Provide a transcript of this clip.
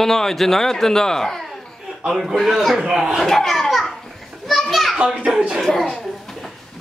の相手何やってんだ。あのゴリラだ。ハグ取れちゃう。